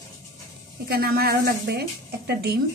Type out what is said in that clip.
এখানে আমার আরো লাগবে একটা ডিম।